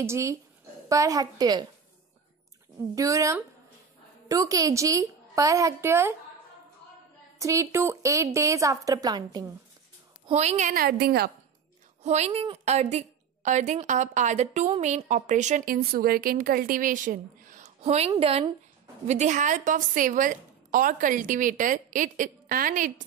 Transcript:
Kg per hectare. Durum 2 kg per hectare 3 to 8 days after planting. Hoeing and earthing up. Hoeing and earthing up are the two main operations in sugarcane cultivation. Hoeing done with the help of shovel or cultivator, it.